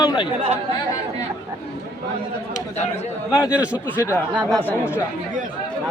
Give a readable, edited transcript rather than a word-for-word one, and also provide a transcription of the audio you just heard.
নাই না, যেটা সত্য সেটা আমার সমস্যা।